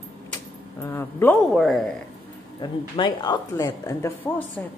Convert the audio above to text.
Blower and my outlet and the faucet.